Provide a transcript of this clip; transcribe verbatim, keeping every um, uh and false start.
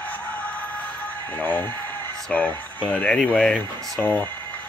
You know, so, but anyway, so.